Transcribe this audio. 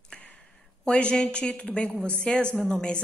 Oi, gente, tudo bem com vocês? Meu nome é